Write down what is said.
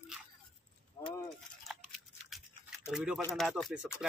अगर वीडियो पसंद आया तो प्लीज सब्सक्राइब।